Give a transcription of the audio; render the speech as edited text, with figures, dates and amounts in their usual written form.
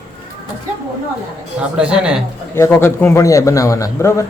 એટલે બહુ ન લાવે. આપણે છે ને એક વખત કુંભણિયા બનાવવાના, બરોબર?